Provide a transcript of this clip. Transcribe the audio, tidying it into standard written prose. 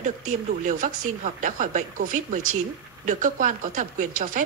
Được tiêm đủ liều vaccine hoặc đã khỏi bệnh COVID-19, được cơ quan có thẩm quyền cho phép.